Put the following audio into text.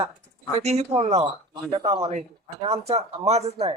कधीही फोन लावा, आमच्या कामाला येतो. आणि आमचा माझंच नाही.